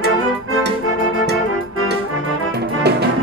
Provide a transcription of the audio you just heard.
(no speech)